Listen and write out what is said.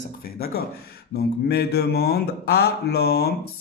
فيه, d'accord? Donc mais demande à l'homme.